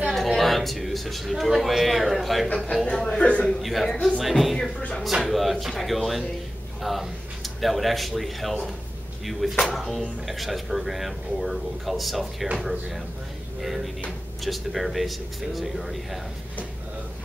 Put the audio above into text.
To hold on to, such as a doorway or a pipe or pole. You have plenty to keep you going. That would actually help you with your home exercise program or what we call a self-care program, and you need just the bare basics, things that you already have.